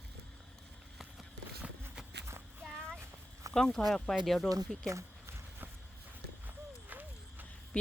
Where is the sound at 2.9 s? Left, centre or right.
Right.